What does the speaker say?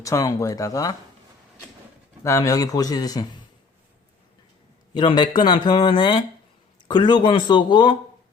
붙여놓은 거에다가 그 다음에 여기 보시듯이 이런 매끈한 표면에 글루건 쏘고.